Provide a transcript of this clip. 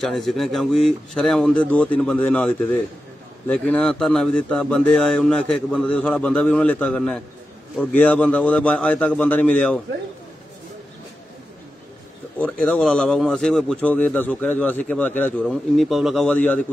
जानी सकने, क्योंकि शरेआम उं'दे दो तिन्न बंदे दे नांऽ दित्ते दे, लेकिन धरना बी दित्ता, बंदे आए, उ'नें आखेआ इक बंदा देओ, साढ़ा बंदा बी उ'नें लेता कन्नै, और गेआ बंदा, ओह्दे बाद अज्ज तक बंदा निं मिलेआ ओह्। और एह्दे कोला अलावा हून असें कोई पुच्छो कि दस्सो केह्ड़ा चोर, असें केह् पता केह्ड़ा चोर ऐ। हून इन्नी पब्लिक आवा दी, जा दी।